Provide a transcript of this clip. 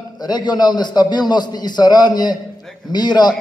Regionalne stabilnosti i saradnje, mira.